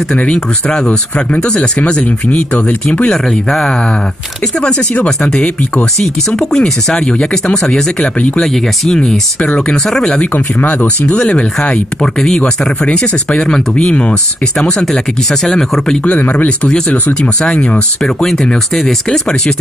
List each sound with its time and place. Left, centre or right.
0.3 s speech: left
3.3 s speech: centre
4.6 s speech: left
10.7 s speech: left; by 16.0 s centre
16.2 s speech: left
16.4 s speech: left
18.2 s speech: centre